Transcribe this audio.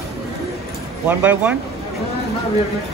One by one? Not really.